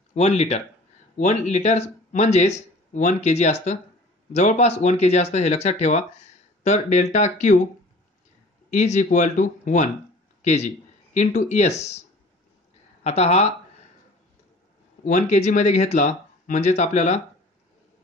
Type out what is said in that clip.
1 litre. 1 litre म्हणजेच 1 kg असतं, जवळपास 1 kg असतं, हे लक्षात ठेवा. तर delta Q is equal to 1 kg into S. आता हा 1 kgमध्ये घेतला म्हणजेच आपल्याला.